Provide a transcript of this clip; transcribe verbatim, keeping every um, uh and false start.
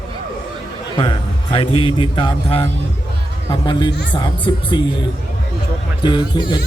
มาใครที่ติดตามทาง อมรินทร์สามสิบสี่ เจ เค เอ็น.